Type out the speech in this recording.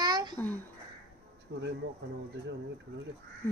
छोरै म खानु आउँदैछ भनेको ठुलोले।